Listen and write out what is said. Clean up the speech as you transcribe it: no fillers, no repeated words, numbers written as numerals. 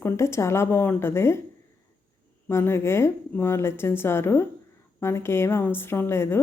చాలా బాగుంటుంది. మనకి లచ్చిన సారు మనకి ఏమి అవసరం లేదు.